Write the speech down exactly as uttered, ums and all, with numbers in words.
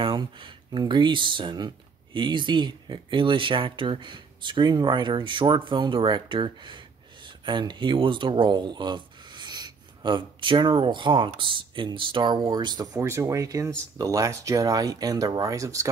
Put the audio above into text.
Gleeson. He's the English actor, screenwriter, and short film director, and he was the role of of General Hux in Star Wars The Force Awakens, The Last Jedi, and The Rise of Skywalker.